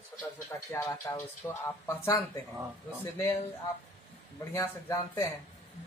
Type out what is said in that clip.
छोटा छोटा क्या रहता है उसको आप पहचानते हैं, उसलिए आप बढ़िया से जानते हैं।